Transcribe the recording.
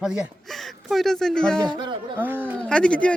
Hadi gel. Poyraz Ali ya. Hadi gel. Hadi gidiyor.